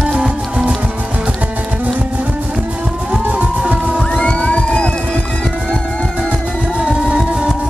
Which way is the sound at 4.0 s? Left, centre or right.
Centre.